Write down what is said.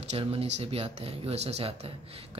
Germany से भी आते हैं, यूएसए से आते हैं।